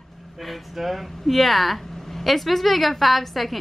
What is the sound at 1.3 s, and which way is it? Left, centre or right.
A woman's voice, centre.